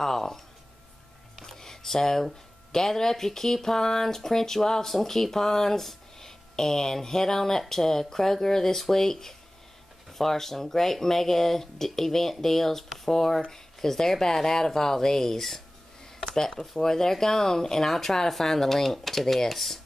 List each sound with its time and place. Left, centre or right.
0.0 s speech: centre
1.4 s speech: centre
16.2 s a sound: centre
16.8 s speech: centre